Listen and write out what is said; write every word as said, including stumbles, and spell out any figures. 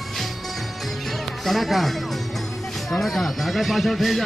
કડક હાથ, કડક હાથ, આગળ પાછળ થઈ જાય.